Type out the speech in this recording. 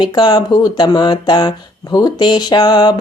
भूतमाता भूतेशा।